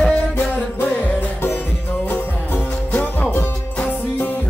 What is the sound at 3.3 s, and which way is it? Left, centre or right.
Music, left.